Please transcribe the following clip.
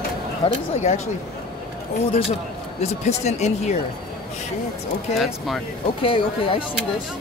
How does like actually? Oh, there's a piston in here. Shit. Okay. That's smart. Okay. I see this.